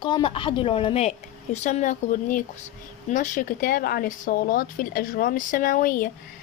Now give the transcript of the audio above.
قام أحد العلماء يسمى كوبرنيكوس بنشر كتاب عن الصولات في الأجرام السماوية.